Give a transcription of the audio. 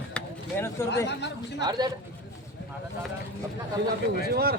मेहनत कर दे.